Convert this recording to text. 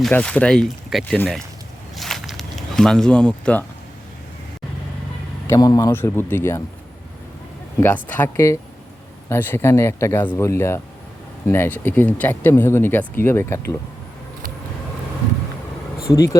গাছ প্রায় কাটতে নেয়। মানজুমা মুক্তা কেমন মানুষের বুদ্ধি জ্ঞান, গাছ থাকে না সেখানে একটা গাছ বললা নেয়। এখানে চারটে মেহগনি গাছ কীভাবে কাটলো চুরি।